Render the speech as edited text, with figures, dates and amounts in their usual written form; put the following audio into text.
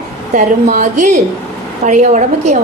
தருமாகில், பழைய உடம்புக்கு என்